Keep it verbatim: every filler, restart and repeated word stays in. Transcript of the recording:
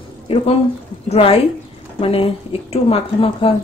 এরকম ড্রাই, মানে একটু মাখা মাখা।